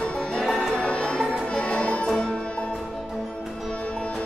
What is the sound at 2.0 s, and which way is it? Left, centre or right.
Music, centre.